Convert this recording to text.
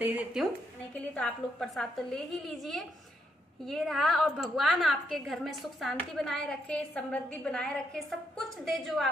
दे देती हूँ खाने के लिए, तो आप लोग प्रसाद तो ले ही लीजिए। ये रहा। और भगवान आपके घर में सुख शांति बनाए रखे, समृद्धि बनाए रखे, सब कुछ दे जो।